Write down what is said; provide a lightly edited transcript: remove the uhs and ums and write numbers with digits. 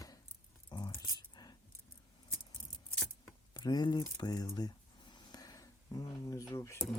Ось. Приліпили. Ну, не зовсім.